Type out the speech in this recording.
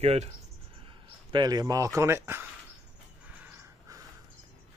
Good. Barely a mark on it.